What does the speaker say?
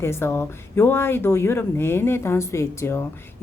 해서 요 아이도 여름 내내 단수했죠.